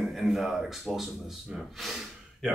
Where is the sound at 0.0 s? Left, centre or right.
Centre.